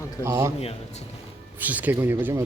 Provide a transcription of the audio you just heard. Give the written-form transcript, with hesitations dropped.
A wszystkiego nie będziemy.